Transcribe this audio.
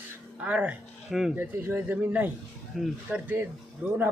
R आहे, त्याच्याशिवाय जमीन नाही. तर ते दोन.